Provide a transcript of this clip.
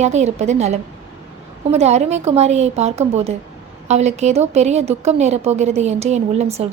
இருப்பது நலம். உமது அருமை குமாரியை பார்க்கும்போது அவளுக்கு ஏதோ பெரிய துக்கம் நேரப்போகிறது என்று என் உள்ளம்.